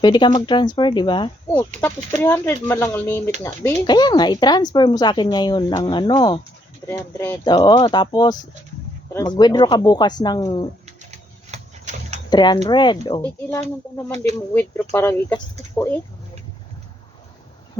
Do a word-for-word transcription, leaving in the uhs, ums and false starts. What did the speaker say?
Pwede ka mag-transfer, di ba? Oh, tapos three hundred man lang ang limit nga, be. Kaya nga, i-transfer mo sa akin ngayon ang ano. three hundred. Oo, tapos mag-withdraw ka bukas ng three hundred. Oh. Eh, kailangan ko naman din mag-withdraw para igasto ko eh.